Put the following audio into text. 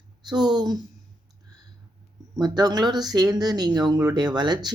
So மற்றவங்களோட சேர்ந்து நீங்கள் உங்களுடைய வளர்ச்சி.